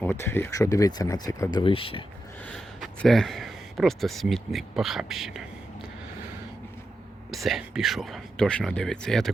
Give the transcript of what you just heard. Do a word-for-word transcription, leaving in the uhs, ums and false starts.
От, якщо дивитися на це кладовище, це просто смітник, похабщина. Все, пішов. Точно дивиться. Я так.